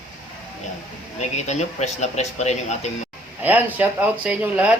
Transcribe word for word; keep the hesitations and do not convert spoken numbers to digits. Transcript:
Ayan. Makikita nyo, press na press pa rin yung ating. Ayan, shout out sa inyong lahat.